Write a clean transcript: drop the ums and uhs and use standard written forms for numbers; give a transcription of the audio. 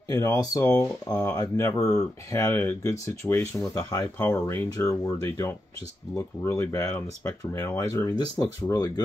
And also, I've never had a good situation with a high power ranger where they don't just look really bad on the spectrum analyzer. I mean, this looks really good.